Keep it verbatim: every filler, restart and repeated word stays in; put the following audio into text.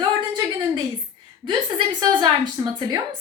Dördüncü günündeyiz. Dün size bir söz vermiştim, hatırlıyor musunuz?